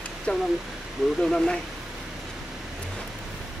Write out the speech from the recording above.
Trong mùa đông năm nay.